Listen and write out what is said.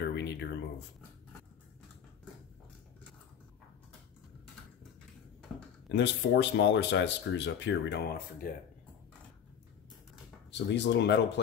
We need to remove. And there's four smaller size screws up here we don't want to forget. So these little metal